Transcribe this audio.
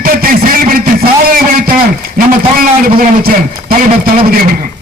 திட்டத்தை செயல்படுத்தி சாதனை படைத்தவர் நம்ம தமிழ்நாடு முதலமைச்சர் தலைவர் தளபதி அவர்கள்.